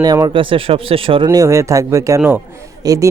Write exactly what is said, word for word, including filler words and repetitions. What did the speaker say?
আমার কাছে সবচেয়ে স্মরণীয় হয়ে থাকবে। কেন এদিন।